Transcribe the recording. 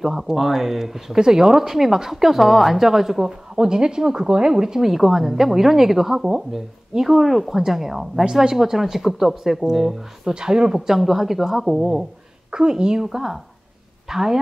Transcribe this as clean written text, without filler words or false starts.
하고. 아, 예, 예, 그렇죠. 그래서 여러 팀이 막 섞여서 앉아가지고 니네 팀은 그거 해? 우리 팀은 이거 하는데? 뭐 이런 얘기도 하고 이걸 권장해요. 말씀하신 것처럼 직급도 없애고 또 자율 복장도 하기도 하고 그 이유가.